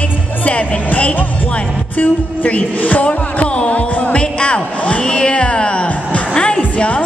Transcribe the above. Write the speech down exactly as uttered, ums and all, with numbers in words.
Six, seven, eight, one, two, three, four. Comb it out. Yeah. Nice, y'all.